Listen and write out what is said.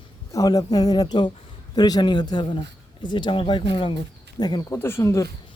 তাহলে আপনাদের এত পেরেশানি হতে হবে না। এই যে এটা আমার বাইকোনুর আঙ্গুর, দেখেন কত সুন্দর।